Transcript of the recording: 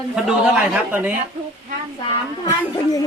คนดูเท่าไหร่ครับตอนนี้ ทุกท่าน 3,000